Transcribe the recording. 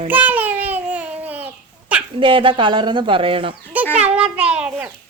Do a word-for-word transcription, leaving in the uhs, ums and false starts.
ഇതേതാ കളറെന്ന് പറയണം. ഇത് കളർ വേണം.